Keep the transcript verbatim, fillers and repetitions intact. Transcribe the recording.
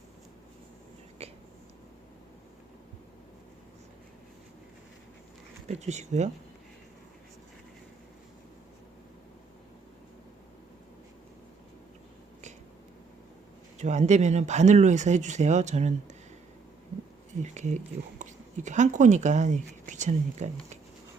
이렇게 빼주시고요. 이렇게 좀 안 되면은 바늘로 해서 해주세요. 저는 이렇게, 이렇게 한 코니까 이렇게 귀찮으니까 이렇게.